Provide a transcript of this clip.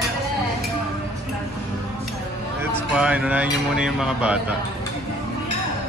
It's fine. Unahin niyo muna yung mga bata.